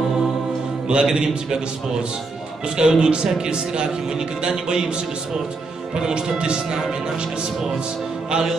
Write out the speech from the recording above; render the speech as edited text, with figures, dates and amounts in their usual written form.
Благодарим Тебя, Господь. Пускай уйдут всякие страхи, мы никогда не боимся, Господь, потому что Ты с нами, наш Господь. Аллилуйя.